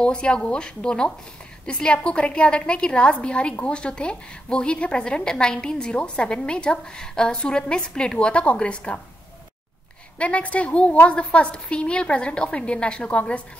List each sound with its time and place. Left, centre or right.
0.0 s a woman's voice: centre
10.1 s a woman's voice: left